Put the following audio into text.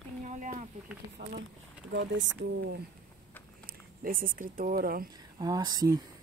Tem que olhar, porque aqui fala igual desse escritor, ó. Ah, sim.